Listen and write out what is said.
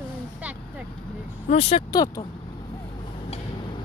Tak, tak. No však toto.